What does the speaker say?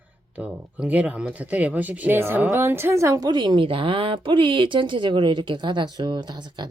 또 근개로 한번 터뜨려 보십시오. 네, 3번 천상뿌리입니다. 뿌리 전체적으로 이렇게 가닥수 5가닥.